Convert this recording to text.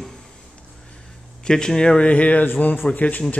Kitchen area here is room for a kitchen